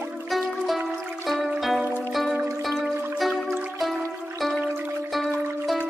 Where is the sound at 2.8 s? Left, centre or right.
Centre.